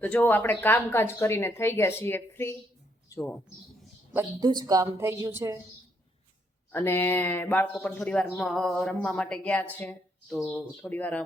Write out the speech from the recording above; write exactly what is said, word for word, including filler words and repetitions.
તો જો આપણે કામકાજ કરીને થઈ ગયા છીએ ફ્રી. જો બધું જ કામ થઈ ગયું છે અને બાળકો પણ થોડી વાર મ- રમવા માટે ગયા છે, તો થોડી વાર.